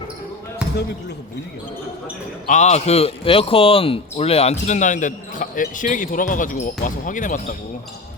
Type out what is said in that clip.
지섭이 불러서 뭔 얘기야? 아, 그 에어컨 원래 안 트는 날인데 실외기 돌아가가지고 와서 확인해봤다고.